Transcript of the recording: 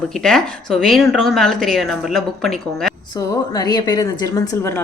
கிட்ட. ஸோ வேணுன்றவங்க மேலே தெரியிற நம்பரில் புக் பண்ணிக்கோங்க. ஸோ நிறைய பேர் இந்த ஜெர்மன் சில்வர்.